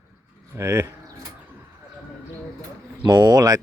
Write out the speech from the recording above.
เอ้ย หมูหลาย